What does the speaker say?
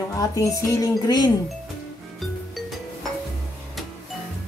Yung ating siling green.